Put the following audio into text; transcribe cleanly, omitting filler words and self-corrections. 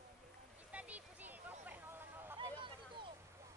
Kita di posisi koper 00.